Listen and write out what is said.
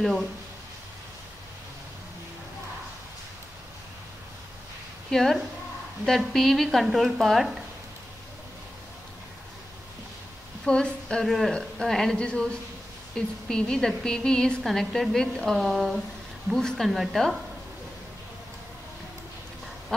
Load. Here that PV control part, first energy source is PV. The PV is connected with a boost converter.